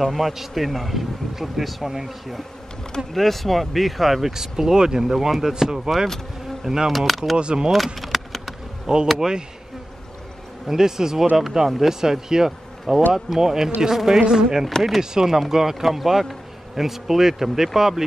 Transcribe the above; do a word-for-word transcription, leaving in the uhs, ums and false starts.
Are much thinner. Put this one in here. This one beehive exploding, the one that survived, and now I'm gonna close them off all the way. And this is what I've done. This side here, a lot more empty space, and pretty soon I'm gonna come back and split them. They probably